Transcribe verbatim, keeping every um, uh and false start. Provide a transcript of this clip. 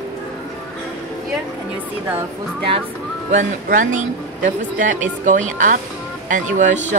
Here, can you see the footsteps? When running, the footstep is going up and it will show.